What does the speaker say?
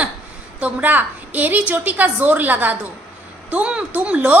তোমরা এরই চটি কা জোর লাগা দো, তুম লোগ।